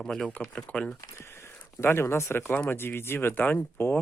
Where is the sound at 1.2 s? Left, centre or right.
Left.